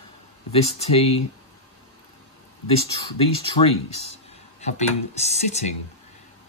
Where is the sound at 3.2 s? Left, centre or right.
Centre.